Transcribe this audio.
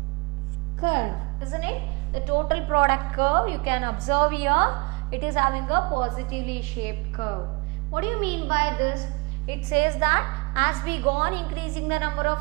curve, isn't it? The total product curve, you can observe here, it is having a positively shaped curve. What do you mean by this? It says that as we go on increasing the number of